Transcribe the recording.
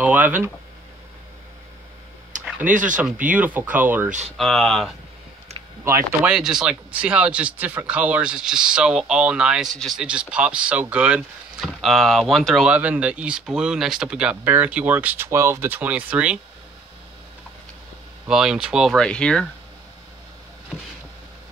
11. And these are some beautiful colors. Like the way it just like, see how it's just different colors. It's just so all nice. It just pops so good. 1 through 11, the East Blue. Next up, we got Baroque Works 12 to 23. Volume 12 right here.